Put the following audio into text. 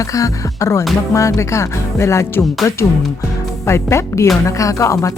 นะคะ อร่อยมากๆเลยค่ะ เวลาจุ่มก็จุ่มไปแป๊บเดียวนะคะ ก็เอามา